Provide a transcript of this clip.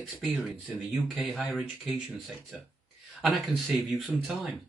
Experience in the UK higher education sector, and I can save you some time.